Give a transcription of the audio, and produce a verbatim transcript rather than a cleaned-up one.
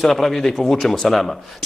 Napravili da ih povučemo sa nama.